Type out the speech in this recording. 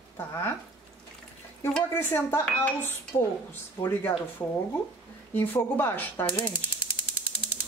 Tá? Eu vou acrescentar aos poucos. Vou ligar o fogo em fogo baixo, tá, gente?